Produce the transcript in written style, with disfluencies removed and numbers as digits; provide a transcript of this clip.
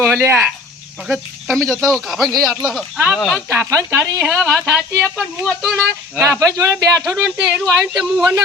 લ્યા. ભગત, તમે જતા હો, કાભાઈ ગઈ આટલા. આ પણ કાફન કરી હે, વાત સાચી હે, પણ હું હતો ને કાફા જોડે બેઠો હતો ને તે એનું આવ્યું તે હું હે ને.